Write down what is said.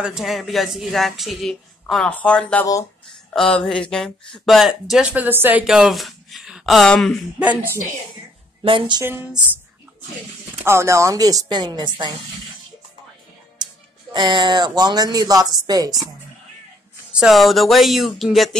Tanner because he's actually on a hard level of his game. But just for the sake of mentions. Oh no, I'm just spinning this thing. And well, I'm gonna need lots of space. So the way you can get